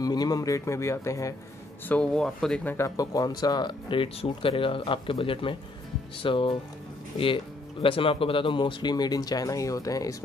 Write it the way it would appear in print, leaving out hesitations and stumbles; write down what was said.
Minimum rate में भी आते हैं। सो वो आपको देखना है कि आपको कौन सा रेट सूट करेगा आपके बजट में। सो ये वैसे मैं आपको बता दूँ mostly made in China ही होते हैं। इसमें।